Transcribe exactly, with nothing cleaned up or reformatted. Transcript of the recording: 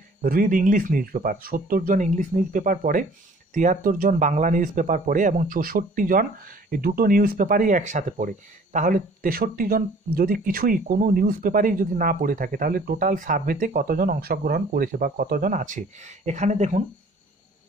Read English news paper, সত্তর জন English news paper পড়ে, তিয়াত্তর জন বাংলা নিউজ পেপার পড়ে এবং চৌষট্টি জন এই দুটো নিউজ পেপারই একসাথে পড়ে। তাহলে তেষট্টি জন যদি কিছুই কোনো নিউজ পেপারই যদি না পড়ে থাকে, তাহলে টোটাল সার্ভেতে কতজন অংশগ্রহণ করেছে বা কতজন আছে? এখানে দেখুন।